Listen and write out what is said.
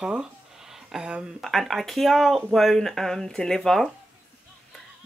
And IKEA won't deliver.